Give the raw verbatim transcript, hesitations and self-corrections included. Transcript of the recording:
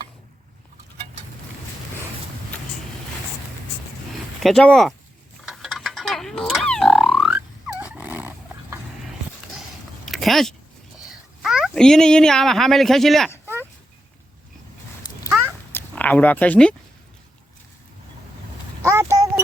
ખેંચાવો. ખેંચ. એને એને આમાં હામેલી ખેંચી લે. આવડો ખેંચ ની.